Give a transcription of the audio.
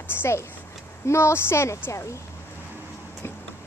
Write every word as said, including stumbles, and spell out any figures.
Safe, nor sanitary.